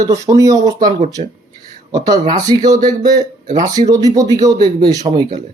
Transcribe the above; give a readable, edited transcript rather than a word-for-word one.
তো শনি অবস্থান করছে, অর্থাৎ রাশিকেও দেখবে, রাশির অধিপতিকেও দেখবে এই সময়কালে।